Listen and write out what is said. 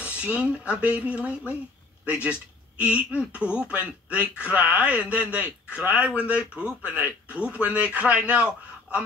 Seen a baby lately? They just eat and poop and they cry and then they cry when they poop and they poop when they cry. Now,